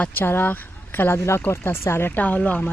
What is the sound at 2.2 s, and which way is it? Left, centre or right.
Speech, left.